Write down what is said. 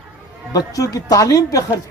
बच्चों की तालीम पे खर्च।